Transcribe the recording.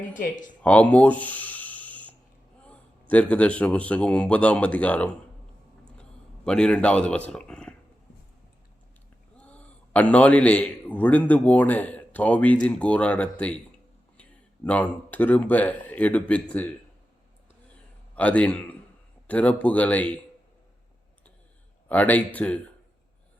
Amos தீர்க்கதரிசன புஸ்தகம் 9ஆம் அதிகாரம் 12வது வசனம். அந்நாளிலே விழுந்து போன தாவீதின் கூடாரத்தை நான் திரும்ப எடுப்பித்து அதன் திறப்புகளை அடைத்து.